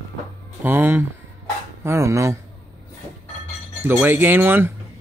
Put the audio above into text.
I don't know. The weight gain one?